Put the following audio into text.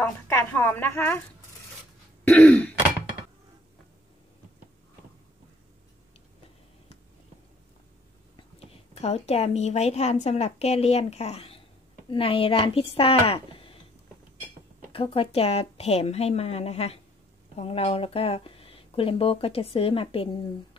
ของผักกาดหอมนะคะ เขาจะมีไว้ทานสำหรับแก้เลี่ยนค่ะ ในร้านพิซซ่า เขาก็จะแถมให้มานะคะ ของเราแล้วก็คุณเลมโบก็จะซื้อมาเป็น